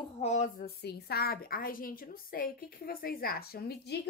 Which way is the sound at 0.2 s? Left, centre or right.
Left.